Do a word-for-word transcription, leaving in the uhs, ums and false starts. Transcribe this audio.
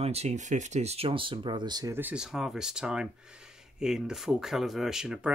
nineteen fifties Johnson Brothers here. This is Harvest Time in the full colour version, a brand